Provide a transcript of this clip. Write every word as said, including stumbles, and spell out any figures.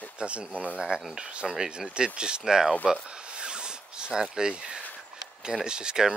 It doesn't want to land for some reason. It did just now, but sadly, again, it's just going.